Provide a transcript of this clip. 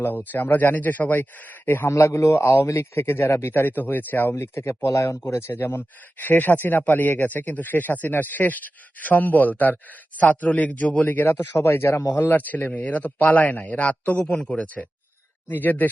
হচ্ছে। আমরা জানি যে সবাই এই হামলাগুলো আওয়ামী লীগ থেকে যারা বিতাড়িত হয়েছে, আওয়ামী লীগ থেকে পলায়ন করেছে, যেমন শেখ হাসিনা পালিয়ে গেছে, কিন্তু শেখ হাসিনার শেষ সম্বল তার ছাত্রলীগ, যুবলীগ, এরা তো সবাই যারা মহল্লার ছেলে মেয়ে, এরা তো পালায় না, এরা আত্মগোপন করেছে নিজের দেশ।